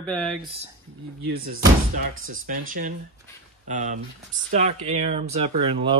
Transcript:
Airbags uses the stock suspension. Stock A-arms upper and lower.